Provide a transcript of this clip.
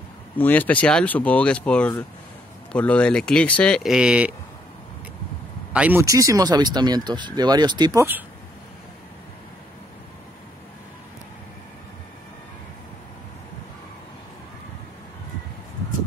Muy especial, supongo que es por lo del eclipse. Hay muchísimos avistamientos de varios tipos.